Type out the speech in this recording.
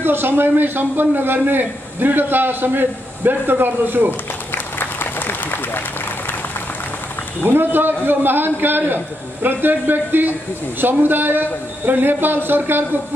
समयमै सम्पन्न गर्ने दृढता समेत व्यक्त गर्दछु। हुन त यो महान कार्य प्रत्येक व्यक्ति, समुदाय र नेपाल सरकारको।